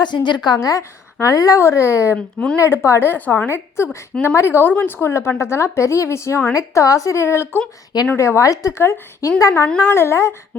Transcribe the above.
செஞ்சுருக்காங்க. நல்ல ஒரு முன்னெடுப்பாடு. ஸோ அனைத்து இந்த மாதிரி கவர்மெண்ட் ஸ்கூலில் பண்ணுறதெல்லாம் பெரிய விஷயம். அனைத்து ஆசிரியர்களுக்கும் என்னுடைய வாழ்த்துக்கள். இந்த நன்னாளில்.